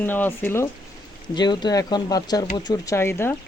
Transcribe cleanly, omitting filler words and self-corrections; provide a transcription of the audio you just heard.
নেওয়া ছিল, যেহেতু এখন বাচ্চার প্রচুর চাহিদা।